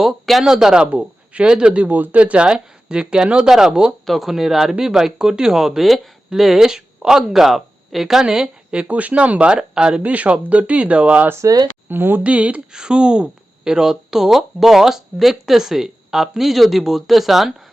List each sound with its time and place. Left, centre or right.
0.0 s speech: centre
11.4 s speech: right
11.9 s speech: right
12.2 s speech: centre